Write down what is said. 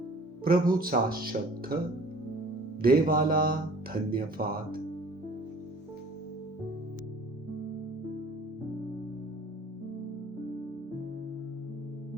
प्रभूचा शब्द. देवाला धन्यवाद.